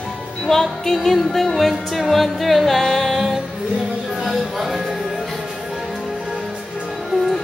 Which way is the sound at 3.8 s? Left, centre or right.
Centre.